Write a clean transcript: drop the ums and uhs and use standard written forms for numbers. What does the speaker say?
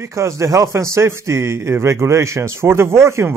Because the health and safety regulations for the work.